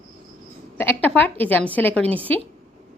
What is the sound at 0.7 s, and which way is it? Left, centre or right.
A woman's voice, centre.